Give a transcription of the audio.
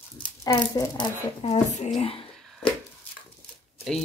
ऐसे ऐसे ऐसे।